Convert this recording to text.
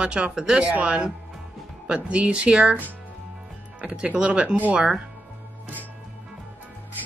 Much off of this one, but these here, I could take a little bit more.